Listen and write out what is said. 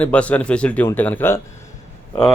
Bus కానీ facility ఉంటే కనుక.